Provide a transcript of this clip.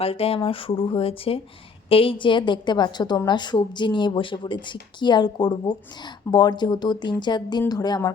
সকালটাই আমার শুরু হয়েছে। এই যে দেখতে পাচ্ছ তোমরা, সবজি নিয়ে বসে পড়েছি। কি আর করব, বর যেহেতু 3-4 দিন ধরে আমার।